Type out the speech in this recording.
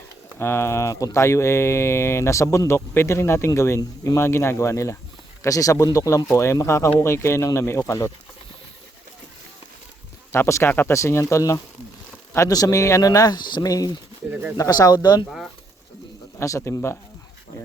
Kung tayo eh nasa bundok, pwede rin natin gawin yung mga ginagawa nila. Kasi sa bundok lang po, eh makakahukay kayo ng nami o kalot. Tapos kakatasin yan, tol, no? Ah, doon sa may ano na, sa may nakasahod doon. Ah, sa timba.